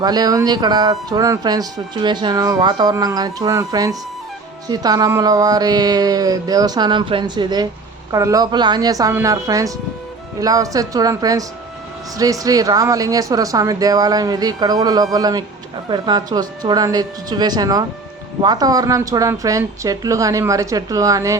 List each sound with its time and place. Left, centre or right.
0.0 s speech: centre